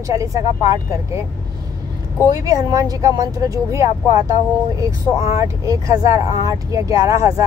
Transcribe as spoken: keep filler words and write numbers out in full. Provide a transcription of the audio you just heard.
चालीसा का पाठ करके कोई भी हनुमान जी का मंत्र जो भी आपको आता हो, एक सौ आठ, एक हज़ार आठ या ग्यारह हज़ार।